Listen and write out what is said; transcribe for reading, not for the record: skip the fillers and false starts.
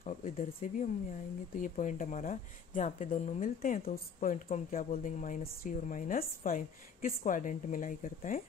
और इधर से भी हम यहाँ आएंगे तो ये पॉइंट हमारा जहाँ पे दोनों मिलते हैं तो उस पॉइंट को हम क्या बोल देंगे? -3 और -5। किस क्वाड्रेंट में लाई करता है?